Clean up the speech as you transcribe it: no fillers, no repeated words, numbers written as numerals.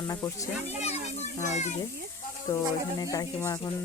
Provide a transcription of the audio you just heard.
রান্না করছে ওইদিকে। তো এখানে কাকিমা এখন।